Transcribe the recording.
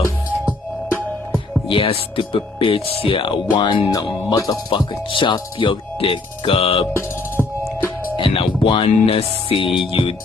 Yeah, stupid bitch, yeah, I wanna motherfucker chop your dick up. And I wanna see you.